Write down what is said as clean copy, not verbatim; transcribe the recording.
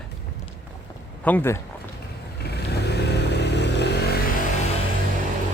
형들.